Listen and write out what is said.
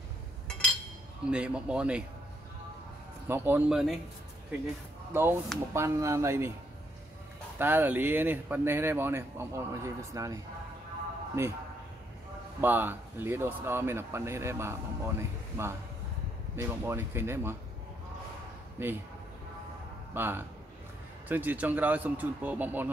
នេះបងប្អូននេះបងប្អូនមើលនេះឃើញទេដូងមកប៉ាន់ណានៃនេះតែរលានេះប៉ុណ្ណេះទេបងនេះបងប្អូនមកជិះទស្សនានេះនេះបាទរលាដូងស្ដមានតែប៉ុណ្ណេះទេបាទបងប្អូននេះបាទនេះបងប្អូននេះឃើញទេមកនេះបាទចឹងជាចុងក្រោយសូមជូនពរបងប្អូន។